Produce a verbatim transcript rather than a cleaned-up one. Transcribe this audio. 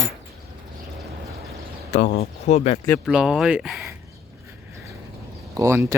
ต่อขั้วแบตเรียบร้อย ก่อนจะ